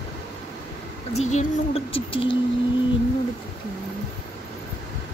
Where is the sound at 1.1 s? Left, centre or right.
Left.